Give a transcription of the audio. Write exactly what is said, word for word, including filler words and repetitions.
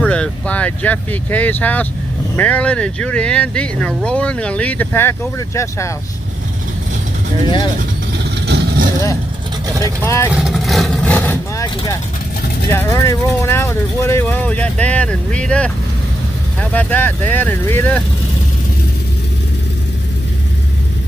To by Jeff V K's house. Marilyn and Judy Ann Deaton are rolling, gonna lead the pack over to Jeff's house. There you have it. Look at that. Got Big Mike. Big Mike, you got you got Ernie rolling out with his Woody. Well, we got Dan and Rita. How about that? Dan and Rita.